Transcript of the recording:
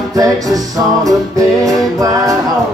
Texas on a big white horse.